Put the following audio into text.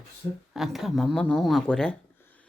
Ha, tamam, onu ona göre.